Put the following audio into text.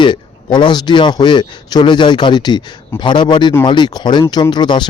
পলাশডিহা হয়ে চলে যায় গাড়িটি। ভাড়া বাড়ির মালিক হরেনচন্দ্র দাস।